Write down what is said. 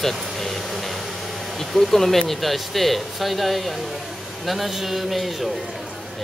一個一個の面に対して最大70面以上。